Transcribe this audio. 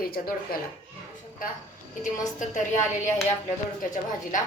दोडक्याला. बघू शकता किती मस्त तरी आलेली आहे आपल्या दोडक्याच्या भाजीला.